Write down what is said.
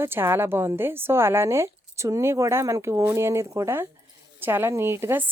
చాలా బాగుంది. సో అలానే చున్నీ కూడా మనకి ఓణి అనేది కూడా చాలా నీట్గా.